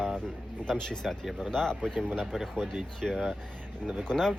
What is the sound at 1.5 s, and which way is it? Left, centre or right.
Speech, centre.